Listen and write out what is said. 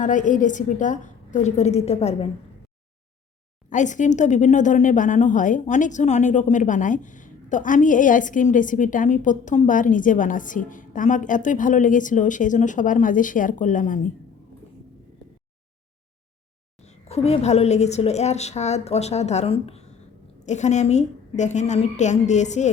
এই রেসিপিটা তৈরি করে দিতে পারবেন। আইসক্রিম তো বিভিন্ন ধরনের বানানো হয়, অনেকজন অনেক রকমের বানায়। তো আমি এই আইসক্রিম রেসিপিটা আমি প্রথমবার নিজে বানাচ্ছি, তা আমার এতই ভালো লেগেছিলো সেই জন্য সবার মাঝে শেয়ার করলাম আমি। খুবই ভালো লেগেছিলো, এর স্বাদ অসাধারণ। এখানে আমি দেখেন আমি ট্যাং দিয়েছি।